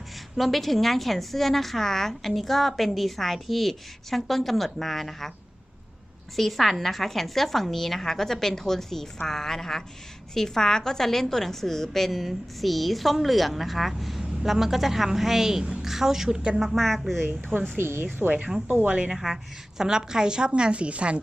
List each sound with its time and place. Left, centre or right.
0.3 s a woman's voice: centre
6.3 s a woman's voice: centre
17.7 s a woman's voice: right
18.9 s a woman's voice: right
19.1 s a woman's voice: centre
19.8 s a woman's voice: centre